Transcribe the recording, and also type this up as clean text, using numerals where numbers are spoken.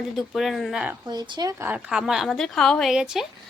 দুপুরে রান্না হয়েছে আর আমাদের খাওয়া হয়ে গেছে।